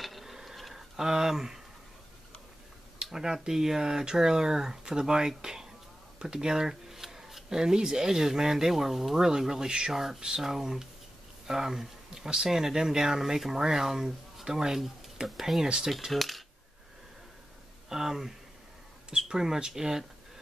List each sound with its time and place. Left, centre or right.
0.0 s a sound: centre
3.1 s speech: centre
6.1 s a sound: centre
7.4 s speech: centre
16.1 s speech: centre
17.8 s speech: centre